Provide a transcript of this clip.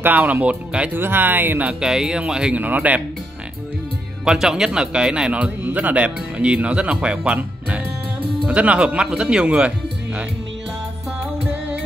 Cao là một, cái thứ hai là cái ngoại hình của nó đẹp. Đấy. Quan trọng nhất là cái này nó rất là đẹp, nhìn nó rất là khỏe khoắn. Đấy. Nó rất là hợp mắt với rất nhiều người. Đấy.